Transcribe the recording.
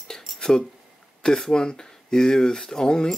So this one is used only